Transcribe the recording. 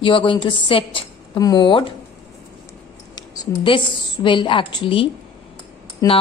You are going to set the mode. So this will actually, now.